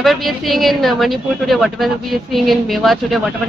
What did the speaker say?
Whatever we are seeing in Manipur today, whatever we are seeing in Mewat today, whatever